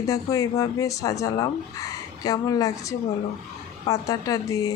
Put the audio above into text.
দেখো এভাবে সাজালাম, কেমন লাগছে বলো পাতাটা দিয়ে।